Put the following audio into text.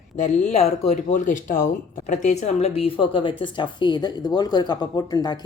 ഇതെല്ലാവർക്കും ഒരുപോലെ ഇഷ്ടമാവും. പ്രത്യേകിച്ച് നമ്മൾ ബീഫൊക്കെ വെച്ച് സ്റ്റഫ് ചെയ്ത് ഇതുപോലൊരു കപ്പപ്പുട്ടുണ്ടാക്കി.